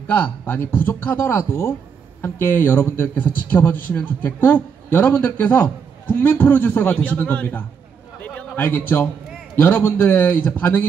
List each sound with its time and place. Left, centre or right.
0.1 s a man's voice: left
8.2 s a sound: left
9.6 s a man's voice: left